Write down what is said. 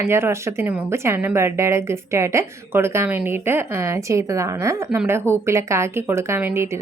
5-6 വർഷത്തിന് മുമ്പ് ചേട്ടൻ ബർത്ത്ഡേയുടെ ഗിഫ്റ്റായിട്ട് കൊടുക്കാൻ വേണ്ടിയിട്ട് ചെയ്തതാണ്. നമ്മുടെ ഹൂപ്പിലൊക്കെ ആക്കി കൊടുക്കാൻ വേണ്ടിയിട്ട്.